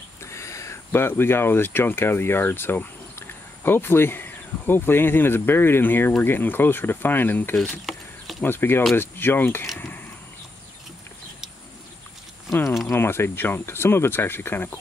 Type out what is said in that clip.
But we got all this junk out of the yard, so hopefully anything that's buried in here we're getting closer to finding, because once we get all this junk, well, I don't want to say junk, some of it's actually kind of cool.